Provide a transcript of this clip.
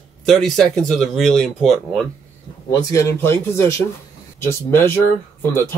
30 seconds are the really important one. Once again, in playing position, just measure from the